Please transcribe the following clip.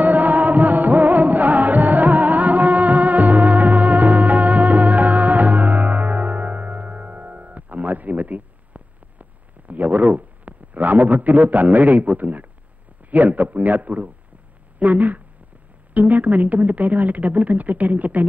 అమ్మా శ్రీమతి, ఎవరో రామభక్తిలో తన్మయుడైపోతున్నాడు. ఎంత పుణ్యాత్ముడు. నాన్న, ఇందాక మన ఇంటి ముందు పేదవాళ్ళకి డబ్బులు పంచిపెట్టారని చెప్పాను.